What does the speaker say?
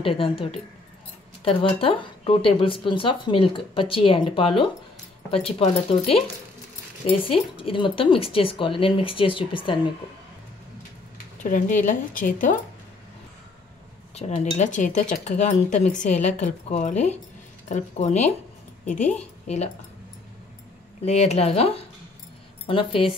దాంతో. తర్వాత 2 tablespoons of milk, పచ్చి అండి పాలు, పచ్చి పాలతోటి వేసి ఇది మొత్తం మిక్స్ చేసుకోవాలి. నేను మిక్స్ చేసి చూపిస్తాను మీకు. చూడండి ఇలా చేతితో, చూడండి ఇలా చేతితో చక్కగా అంతా మిక్స్ అయ్యేలా కలుపుకోవాలి. కలుపుకొని ఇది ఇలా లేయర్ లాగా మన ఫేస్.